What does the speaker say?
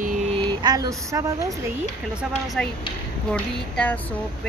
Y a los sábados leí que los sábados hay gorditas, sope.